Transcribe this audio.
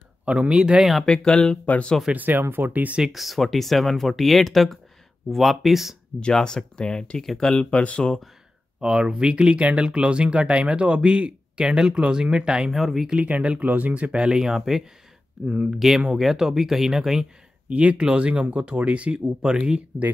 और उम्मीद है यहाँ पे कल परसों फिर से हम 46, 47, 48 तक वापस जा सकते हैं, ठीक है। कल परसों और weekly candle closing का टाइम है, तो अभी कैंडल क्लोजिंग में टाइम है और weekly candle closing से पहले यहाँ पे गेम हो गया, तो अभी कहीं ना कहीं ये क्लोजिंग हमको थोड़ी सी ऊपर ही।